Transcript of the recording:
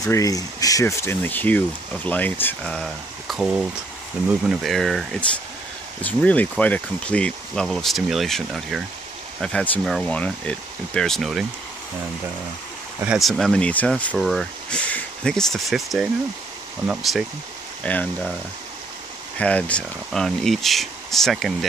Every shift in the hue of light, the cold, the movement of air, it's really quite a complete level of stimulation out here. I've had some marijuana, it bears noting, and I've had some Amanita for, I think it's the fifth day now, if I'm not mistaken, and had on each second day.